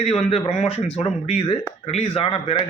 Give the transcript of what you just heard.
வந்து ப்ரொமோஷன்ஸோட முடியுது. ரிலீஸ் ஆன பிறகு.